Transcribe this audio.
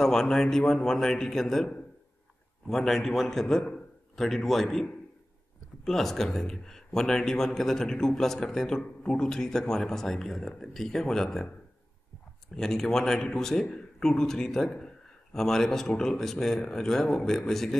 191, 190 के अंदर, 191 के अंदर 32 IP plus कर देंगे। 191 के अंदर 32 प्लस करते हैं तो 223 तक हमारे पास IP आ जाते हैं, ठीक है, हो जाते हैं। यानी कि 192 से 223 तक हमारे पास टोटल इसमें जो है वो बेसिकली।